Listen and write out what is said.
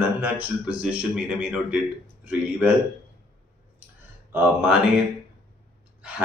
Unnatural position, Minamino did really well. Mane